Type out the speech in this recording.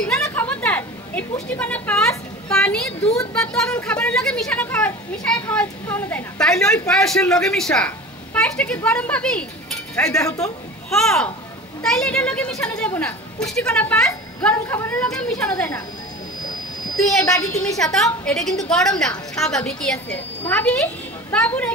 না না খবরদার, এই পুষ্টিকণা পাস পানি, দুধ বা তরল খাবারের লগে মিশায় খাওয়ানো যায় না। তাইলে ওই পায়েসের লগে মিশা। পায়েসটা কি গরম ভাবি? এই দেখো তো। হ। তাইলে এটার লগে মিশানো যাবে না। পুষ্টিকণা পাস গরম খাবারের লগে মিশানো যায় না। তুই এই বাটিতে মিশাতো, এটা কিন্তু গরম না, স্বাভাবিকই আছে। ভাবি, বাবুর।